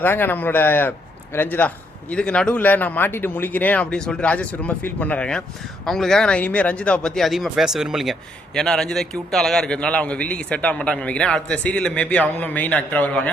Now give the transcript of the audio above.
அதாங்க நம்மளோட ரஞ்சிதா. இதுக்கு நடுவில் நான் மாட்டிட்டு முழிக்கிறேன் அப்படின்னு சொல்லிட்டு ராஜேஷ் ரொம்ப ஃபீல் பண்ணுறாங்க. அவங்களுக்காக நான் இனிமேல் ரஞ்சிதாவை பற்றி அதிகமாக பேச விரும்பலைங்க. ஏன்னா ரஞ்சிதா க்யூட்டாக அழகாக இருக்கிறதுனால அவங்க வில்லிக்கு செட் ஆக மாட்டாங்கன்னு நினைக்கிறேன். அடுத்த சீரியலில் மேபி அவங்களும் மெயின் ஆக்டராக வருவாங்க.